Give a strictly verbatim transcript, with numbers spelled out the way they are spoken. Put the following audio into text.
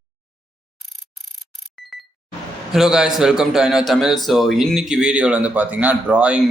Hello guys, welcome to I know Tamil. So இன்னைக்கு வீடியோவில் வந்து பார்த்தீங்கன்னா டிராயிங்.